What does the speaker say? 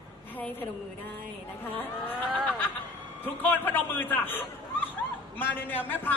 ให้พนมมือได้นะคะ ทุกคนพนมมือจ้ะ มาในแนวแม่พระ